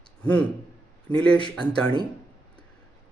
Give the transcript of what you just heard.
હું નિલેશ અંતાણી.